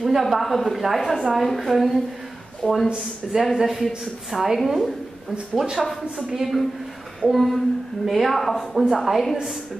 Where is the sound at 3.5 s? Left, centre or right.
Centre.